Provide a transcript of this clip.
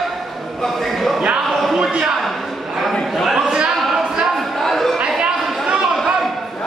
Ja, aber gut, Jan! Los, Jan, los, Jan! Ein Gas und Stürmer, komm!